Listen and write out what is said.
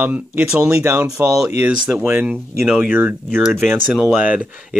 Its only downfall is that when, you know, you're advancing the lead,